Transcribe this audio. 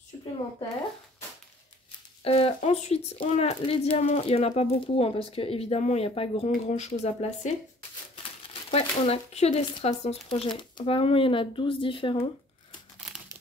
Supplémentaires. Ensuite, on a les diamants. Il n'y en a pas beaucoup, hein, parce que évidemment, il n'y a pas grand chose à placer. Ouais, on a que des strass dans ce projet. Apparemment, il y en a 12 différents.